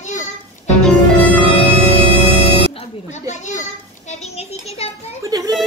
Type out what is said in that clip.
Nak habis dah. Nampaknya dah tinggal sikit sampai. Pedas, pedas.